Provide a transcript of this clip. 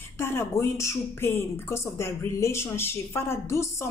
That are going through pain because of their relationship. Father, do something.